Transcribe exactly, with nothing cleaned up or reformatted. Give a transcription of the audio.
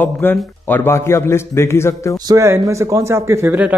Gun और बाकी आप लिस्ट देख ही सकते हो। सो या इनमें से कौन से आपके फेवरेट।